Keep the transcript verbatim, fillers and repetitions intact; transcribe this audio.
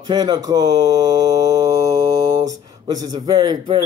Pentacles, which is a very, very